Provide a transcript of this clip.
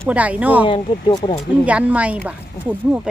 บ่ได้เนาะ แม่น เพิ่นจกบ่ได้ มันยันใหม่บาด ขุดหูไ